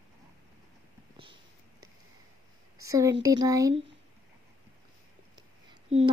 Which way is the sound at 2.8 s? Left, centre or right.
Centre.